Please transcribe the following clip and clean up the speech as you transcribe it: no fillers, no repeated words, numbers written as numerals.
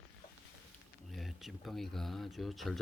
예, 찐빵이가 아주 잘.